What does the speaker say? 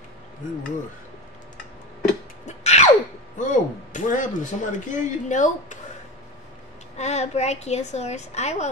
It was. Ow! Oh, what happened? Did somebody kill you? Nope. Brachiosaurus. I won't.